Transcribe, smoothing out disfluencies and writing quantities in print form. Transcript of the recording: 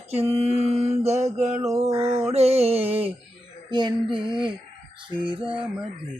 ചിന്തകളോടെ എന്റെ ശ്രീരാമ.